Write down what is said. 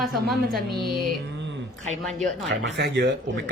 ลาแซลมอนมันจะมีไขมันเยอะหน่อย ไขมันแทรกเยอะโอเม